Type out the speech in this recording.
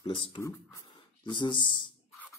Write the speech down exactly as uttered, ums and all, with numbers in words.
plus two. This is